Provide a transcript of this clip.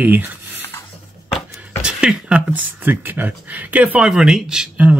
Two cards to go. Get a fiver in each, and